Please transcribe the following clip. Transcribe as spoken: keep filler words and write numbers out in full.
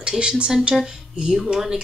Center, you want to